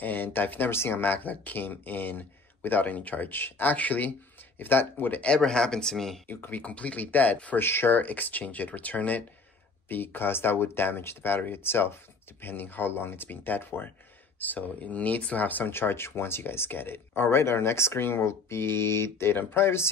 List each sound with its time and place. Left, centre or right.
0.0 s speech: left
5.3 s speech: centre
6.2 s speech: left
7.6 s speech: left